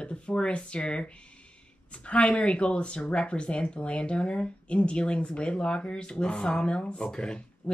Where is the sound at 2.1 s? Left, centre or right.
Left.